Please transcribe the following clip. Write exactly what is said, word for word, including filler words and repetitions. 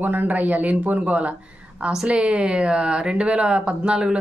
కొనండి అయ్యా, లేనిపోను గోల. అసలే రెండు వేల పద్నాలుగులో.